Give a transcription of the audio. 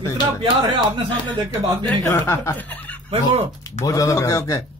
इतना प्यार है, आमने सामने देख के बात भी नहीं कर रहा। भाई बोलो। बहुत ज्यादा प्यार। ओके।